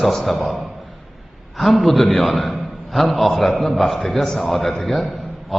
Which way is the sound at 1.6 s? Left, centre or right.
Centre.